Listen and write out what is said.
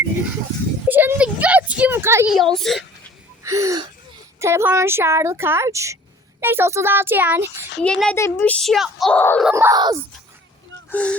Şimdi göt gibi kayıyoruz. Telefonun şarjı kaç? Neyse 36 yani. Yine de bir şey olmaz.